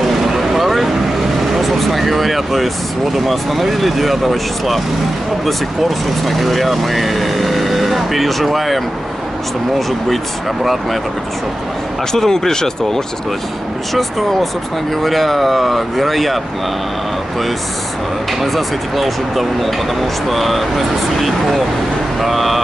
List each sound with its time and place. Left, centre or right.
0.0 s vehicle: centre
3.3 s speech: centre
12.1 s speech: centre
15.0 s speech: centre
18.4 s speech: centre